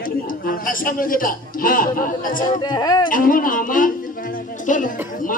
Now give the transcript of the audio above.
হ্যাঁ, সামনে যেটা। হ্যাঁ, এখন আমার তোর।